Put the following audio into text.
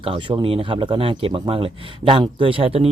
เก่าช่วงนี้นะครับแล้วก็น่าเก็บมากๆเลยด่างเกยชัยต้นนี้